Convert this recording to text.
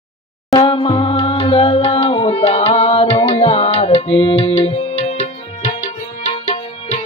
મંગલ ઉતારો આરતી.